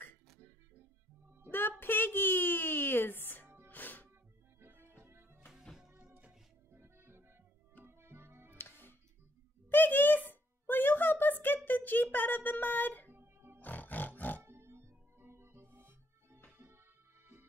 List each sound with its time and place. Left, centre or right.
1.5 s a sound: left
3.6 s music: left
4.6 s music: right
5.9 s music: right
6.7 s music: right
8.5 s music: left
9.7 s a sound: left
13.1 s music: right
13.6 s music: left
14.4 s music: right